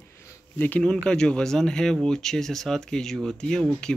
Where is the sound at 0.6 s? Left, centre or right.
Centre.